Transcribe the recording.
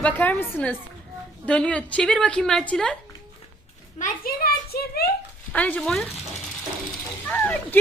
Bakar mısınız? Dönüyor. Çevir bakayım Mertçiler. Macera çevir. Anneciğim oyna. Aa,